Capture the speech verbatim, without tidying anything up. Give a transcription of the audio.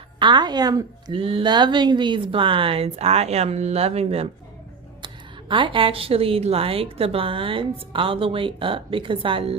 I am loving these blinds. I am loving them. I actually like the blinds all the way up because I